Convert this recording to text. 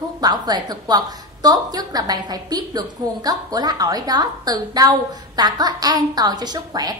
Thuốc bảo vệ thực vật. Tốt nhất là bạn phải biết được nguồn gốc của lá ổi đó từ đâu và có an toàn cho sức khỏe.